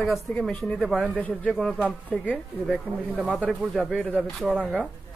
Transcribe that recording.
কাছ থেকে মেশিন নিতে পারেন দেশের যে কোনো প্রান্ত থেকে। এই যে দেখেন মেশিনটা মাদারীপুর যাবে, এটা যাবে চুয়াডাঙ্গা।